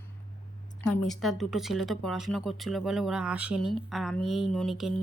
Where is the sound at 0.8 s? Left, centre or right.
Centre.